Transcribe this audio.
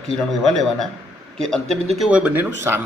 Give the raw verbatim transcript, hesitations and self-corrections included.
કિરણો એવા લેવાના કે અંત્યબિંદુ કેવું હોય બંનેનું? સામે.